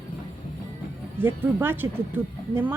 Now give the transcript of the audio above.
Як ви бачите, тут немає.